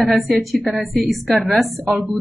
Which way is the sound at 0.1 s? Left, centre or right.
Centre.